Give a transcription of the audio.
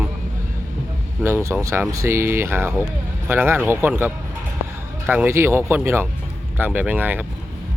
หนึ่งสองสามสี่ห้าหกพนักงานหกคนครับ ตั้งไว้ที่หกคนพี่น้องตั้งแบบง่ายๆครับ